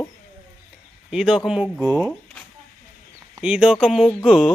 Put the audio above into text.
ఇదొక ముగ్గు, ఇదొక ముగ్గు.